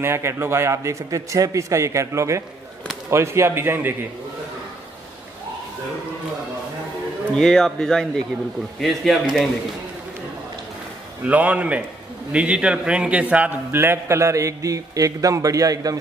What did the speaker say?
नया कैटलॉग आया, आप देख सकते हैं 6 पीस का ये कैटलॉग है। और इसकी आप डिजाइन देखिए, ये आप डिज़ाइन देखिए, बिल्कुल ये इसकी आप डिजाइन देखिए, लॉन में डिजिटल प्रिंट के साथ ब्लैक कलर एकदम बढ़िया, एकदम।